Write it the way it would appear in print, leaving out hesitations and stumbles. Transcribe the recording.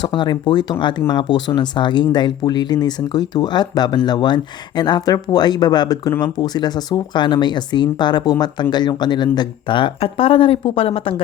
Ko na rin po itong ating mga puso ng saging dahil po lilinisan ko ito at babanlawan. And after po ay ibababad ko naman po sila sa suka na may asin para po matanggal yung kanilang dagta. At para na rin po pala matanggal